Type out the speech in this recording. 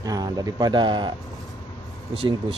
Nah, daripada pusing-pusing.